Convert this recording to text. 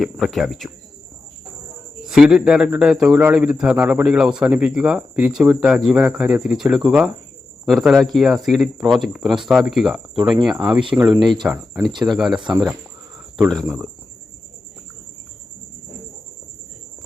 പ്രഖ്യാപിച്ചു. സിഡിറ്റ് ഡയറക്ടറുടെ തൊഴിലാളി വിരുദ്ധ നടപടികൾ അവസാനിപ്പിക്കുക, പിരിച്ചുവിട്ട ജീവനക്കാരെ തിരിച്ചെടുക്കുക, നിർത്തലാക്കിയ സിഡിറ്റ് പ്രോജക്ട് പുനഃസ്ഥാപിക്കുക തുടങ്ങിയ ആവശ്യങ്ങൾ ഉന്നയിച്ചാണ് അനിശ്ചിതകാല സമരം തുടരുന്നത്.